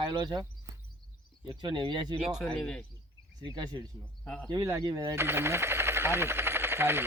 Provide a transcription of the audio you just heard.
આવેલો છે 189નો. 189. શ્રીકા સીડ્સનો. હા. કેવી લાગી વેરાયટી તમને? સારી. સારી.